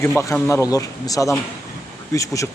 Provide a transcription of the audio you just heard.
Gün bakanlar olur. Mesela adam 3,5.